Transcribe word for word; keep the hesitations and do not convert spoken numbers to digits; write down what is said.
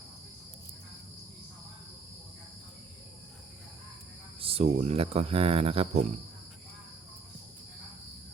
ศูนย์ และก็ ห้า นะครับผม